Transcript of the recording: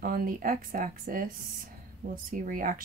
On the x-axis, we'll see reaction.